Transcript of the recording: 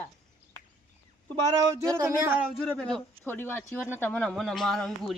તું બહાર આવજો રે, તમે બહાર આવજો રે પેલા. થોડી વાર હોત ને તમને અમને અમારો અમે.